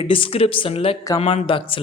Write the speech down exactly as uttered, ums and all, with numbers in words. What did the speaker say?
டிஸ்கிரிப்ஷனில், கமெண்ட் பாக்ஸில்.